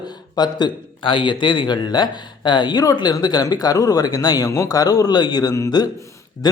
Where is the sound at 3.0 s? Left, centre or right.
Left.